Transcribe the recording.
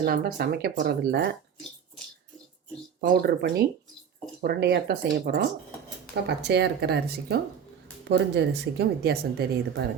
நம்ம சமைக்க போகிறதில்ல, பவுட்ரு பண்ணி உருண்டையாக தான் செய்ய போகிறோம். இப்போ பச்சையாக இருக்கிற அரிசிக்கும் பொரிஞ்ச அரிசிக்கும் வித்தியாசம் தெரியுது பாருங்கள்.